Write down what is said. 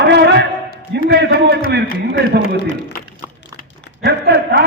வரலாறு இன்றைய சமூகத்தில் இருக்கு. இன்றைய சமூகத்தில் பெத்த.